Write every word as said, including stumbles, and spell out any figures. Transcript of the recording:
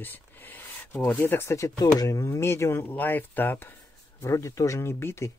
Вот, это, кстати, тоже Medium Life Tab. Вроде тоже не битый.